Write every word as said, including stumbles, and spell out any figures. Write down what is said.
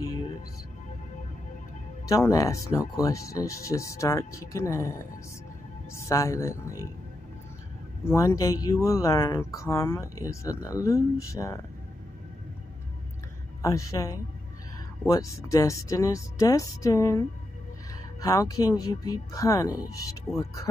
Years. Don't ask no questions, just start kicking ass silently. One day you will learn karma is an illusion. Ashe, what's destined is destined. How can you be punished or cursed?